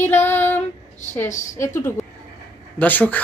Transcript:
দিলাম, শেষ এতটুকু। দর্শক,